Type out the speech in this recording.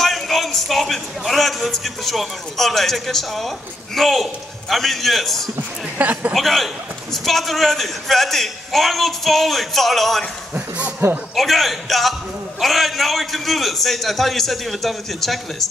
I'm done. Stop it. All right, let's get the show on the road. All right. Take a shower? No. I mean yes. Okay. Spot ready. Ready. Arnold falling. Fall on. Okay. Yeah. All right, now we can do this. Wait, I thought you said you were done with your checklist.